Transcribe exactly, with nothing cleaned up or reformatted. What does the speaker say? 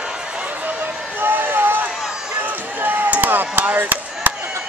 Come on, Pirates.